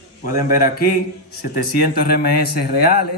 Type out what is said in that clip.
Pueden ver aquí 700 RMS reales.